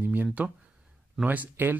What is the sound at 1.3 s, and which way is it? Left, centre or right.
Speech, right.